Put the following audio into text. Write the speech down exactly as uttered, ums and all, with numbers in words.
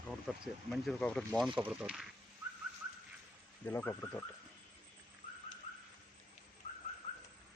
కొబ్బరి తోట మంచిది, కొబ్బరి బాగుంది కొబ్బరి తోట, జిల్లా కొబ్బరి తోట.